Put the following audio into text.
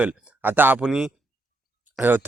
आता आपण.